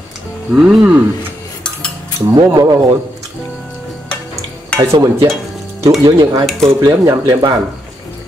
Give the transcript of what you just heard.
មុំបងប្អូនហើយសូមបញ្ជាក់ជ្រក់យើងអាចធ្វើភ្លាមញ៉ាំភ្លាមបាន។